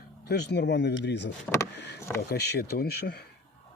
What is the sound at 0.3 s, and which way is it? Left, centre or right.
Speech, left.